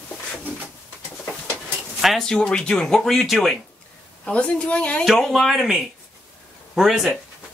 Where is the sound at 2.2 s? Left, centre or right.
Centre.